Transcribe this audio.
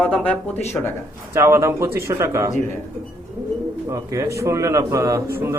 দাম ভাইয়া 2500 টাকা। চাওয়া দাম 2500 টাকা। জি ভাইয়া। ওকে, শুনলেন আপনারা সুন্দর।